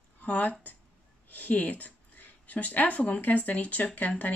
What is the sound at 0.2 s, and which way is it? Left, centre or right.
Speech, left.